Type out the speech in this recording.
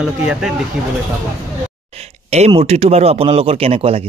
আপোনালোকে ইয়াতে দেখিবলৈ পাব। এই মূৰ্তিটো বাৰু আপোনালোকৰ কেনেকুৱা লাগিছে?